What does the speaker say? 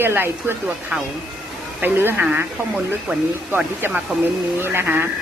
อะไรเพื่อตัวเขา ไปรื้อหาข้อมูลลึกกว่านี้ก่อนที่จะมาคอมเมนต์นี้นะคะ